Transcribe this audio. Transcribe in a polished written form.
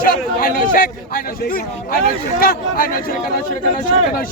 আয় 901, আয় 902, আয় 900 টাকা, আয় 900 টাকা, 900 টাকা, 900 টাকা, 900।